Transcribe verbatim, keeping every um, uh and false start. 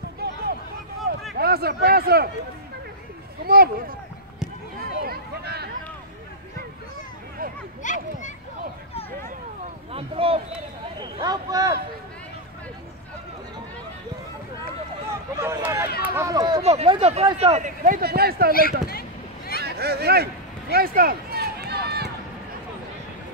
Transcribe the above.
Pasen, pasen. Kom op. Helpen! Kom op, Leiter, vrij staan. Leiter, vrij staan, Leiter. Vrij, vrij staan.